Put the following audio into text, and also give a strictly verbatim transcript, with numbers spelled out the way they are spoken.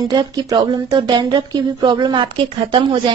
Dandruff की problem, तो dandruff की भी प्रॉब्लम आपके खत्म हो जाए।